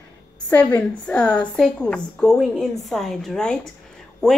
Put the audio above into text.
7 circles going inside, right?